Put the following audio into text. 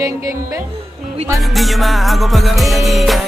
Geng geng be. Di nyo maaagaw pag kami nag-ingay.